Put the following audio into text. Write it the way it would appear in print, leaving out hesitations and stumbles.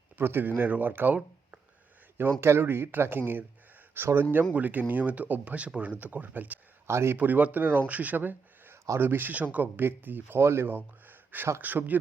প্রতিদিনের ওয়ার্কআউট এবং ক্যালোরি ট্র্যাকিংয়ের সরঞ্জামগুলিকে নিয়মিত অভ্যাসে পরিণত করে ফেলছে। আর এই পরিবর্তনের অংশ হিসাবে আরও বেশি সংখ্যক ব্যক্তি ফল এবং শাকসবজির।